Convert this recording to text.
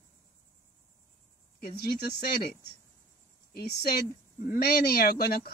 Because Jesus said it. He said many are going to